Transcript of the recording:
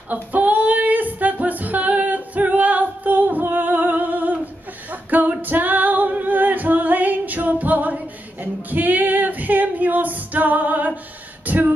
A voice that was heard throughout the world. Go down, little angel boy, and give him your star to.